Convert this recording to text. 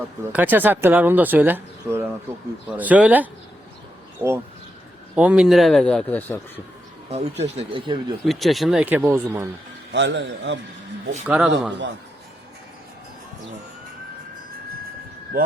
Sattılar. Kaça sattılar onu da söyle. Söylemem, çok büyük para. Söyle. 10. 10 bin liraya verdi arkadaşlar kuşu. Ha, 3 yaşındaki eke videosu. 3 yaşında eke boz dumanlı. Hayır lan, ha, Kara duman. Duman.